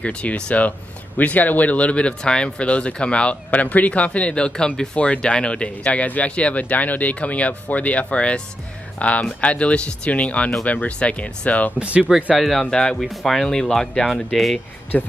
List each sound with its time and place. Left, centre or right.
0.0 s speech: left
11.8 s speech: right
12.4 s speech: centre
12.6 s speech: centre
13.0 s speech: centre
14.9 s speech: left